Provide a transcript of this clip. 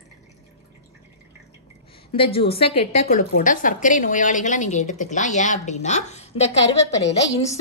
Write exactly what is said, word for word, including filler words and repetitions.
இந்த ஜூஸை கெட்ட கொழுப்போட சர்க்கரை நோயாளிகளை நீங்க எடுத்துக்கலாம். ஏன் அப்படின்னா இந்த கருவேப்பிலையில இன்சுலின்